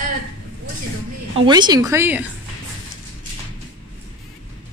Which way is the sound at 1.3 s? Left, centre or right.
Centre.